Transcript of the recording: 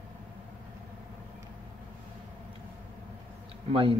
Minus.